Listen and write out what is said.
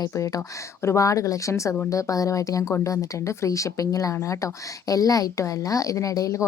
ആയിപ്പോയി കേട്ടോ. ഒരുപാട് കളക്ഷൻസ് അതുകൊണ്ട് പകരമായിട്ട് ഞാൻ കൊണ്ടുവന്നിട്ടുണ്ട്. ഫ്രീ ഷിപ്പിങ്ങിലാണ് കേട്ടോ. എല്ലാ ഐറ്റവും അല്ല, ഇതിനിടയിൽ.